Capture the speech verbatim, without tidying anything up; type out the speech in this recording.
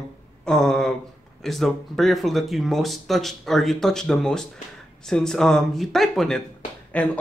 uh, is the peripheral that you most touched or you touch the most, since um, you type on it. And